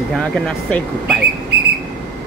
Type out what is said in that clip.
想要跟他 say goodbye。